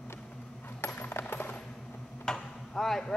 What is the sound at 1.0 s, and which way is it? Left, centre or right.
Coin, left.